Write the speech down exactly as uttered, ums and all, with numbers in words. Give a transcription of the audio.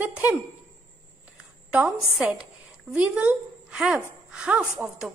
With him. Tom said, "We will have half of the